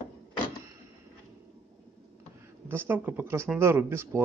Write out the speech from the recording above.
Доставка по Краснодару бесплатная.